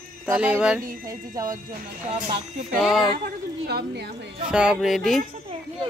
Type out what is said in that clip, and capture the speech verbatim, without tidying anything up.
তাহলে এবার যাওয়ার জন্য সব বাক্স সব সব নেওয়া হয়ে সব রেডি।